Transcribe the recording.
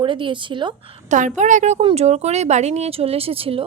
করে দিয়েছিল। তারপর একরকম জোর করে বাড়ি নিয়ে চলে এসেছিল।